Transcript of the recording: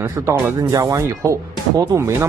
能是到了任家湾以后，坡度没那。